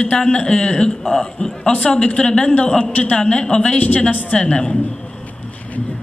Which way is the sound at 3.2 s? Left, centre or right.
Left.